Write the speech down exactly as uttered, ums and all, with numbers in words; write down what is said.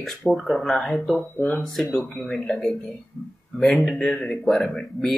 Export करना है तो कौन से डॉक्यूमेंट लगेंगे, mandatory requirement. B.